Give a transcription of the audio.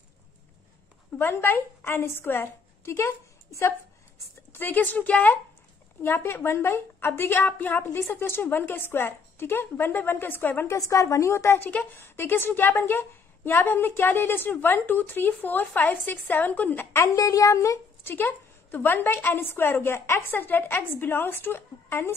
1 by n square, ठीक है। सब देखिए स्टूडेंट क्या है यहाँ पे 1 बाई, अब देखिए आप यहाँ पे लिख सकते हैं स्टूडेंट 1 का स्क्वायर, ठीक है, 1 बाई 1 का स्क्वायर, 1 का स्क्वायर 1 ही होता है, ठीक है। देखिए स्टूडेंट क्या बन गया, यहाँ पे हमने क्या ले लिया स्टूडेंट 1 2 3 4 5 6 7 को n ले लिया हमने, ठीक है। तो 1 by N square हो गया। X such that x belongs to n।